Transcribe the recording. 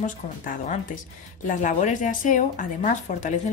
Hemos contado antes. Las labores de aseo, además, fortalecen